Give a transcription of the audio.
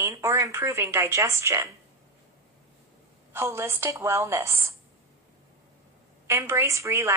Or improving digestion. Holistic wellness. Embrace relaxation.